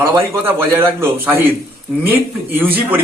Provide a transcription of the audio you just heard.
ধারাবাহিকতা বজায় রাখলো শাহিদ নিট ইউজি।